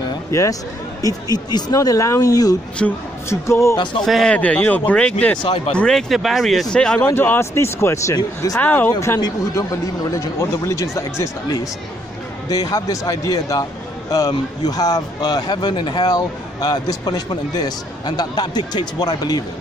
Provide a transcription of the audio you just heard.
Yes, it's not allowing you to go further, you know, break the barrier. Say, I want to ask this question. How can people who don't believe in religion, or the religions that exist at least, they have this idea that you have heaven and hell, this punishment and this, and that dictates what I believe in.